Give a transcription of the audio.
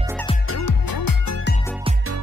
(no speech)